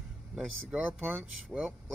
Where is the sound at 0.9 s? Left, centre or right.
Right.